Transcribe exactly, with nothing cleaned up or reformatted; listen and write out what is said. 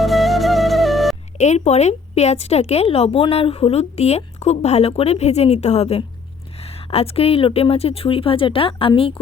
এরপরে পেঁয়াজটাকে লবণ আর হলুদ দিয়ে খুব ভালো করে ভেজে নিতে হবে। আজকের এই লোটে মাছের ঝুরি ভাজাটা আমি।